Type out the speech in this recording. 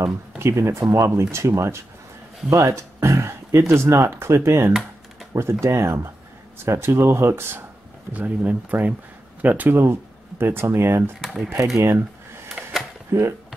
Keeping it from wobbling too much. But it does not clip in worth a damn. It's got two little hooks. Is that even in frame? It's got two little bits on the end. They peg in.